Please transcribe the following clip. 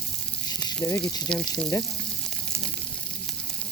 Şişlere geçeceğim şimdi.